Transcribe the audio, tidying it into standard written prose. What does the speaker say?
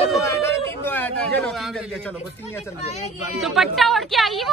ये लो, तीन जल गया, चलो बस तीन चल गया। दुपट्टा ओढ़ के आई।